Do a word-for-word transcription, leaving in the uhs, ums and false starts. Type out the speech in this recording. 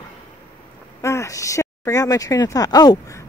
Ah, shit. I forgot my train of thought. Oh,